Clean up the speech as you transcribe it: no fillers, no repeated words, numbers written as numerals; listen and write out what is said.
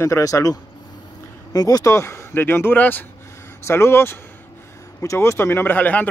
Centro de salud. Un gusto desde Honduras. Saludos. Mucho gusto. Mi nombre es Alejandro.